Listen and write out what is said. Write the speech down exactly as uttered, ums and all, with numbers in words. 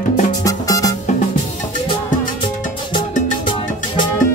(no speech)